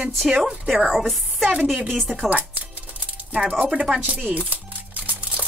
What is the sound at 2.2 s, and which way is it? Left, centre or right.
Music, right.